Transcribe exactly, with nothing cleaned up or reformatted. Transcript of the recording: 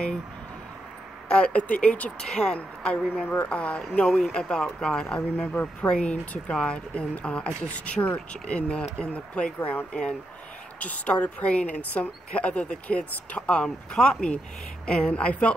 At, at the age of ten, I remember uh, knowing about God. I remember praying to God in uh, at this church in the in the playground, and just started praying. And some other the kids t- um, caught me, and I felt.